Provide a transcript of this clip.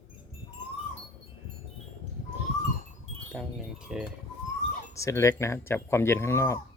ตั้ง 1K เส้นเล็กนะจับความเย็นข้างนอก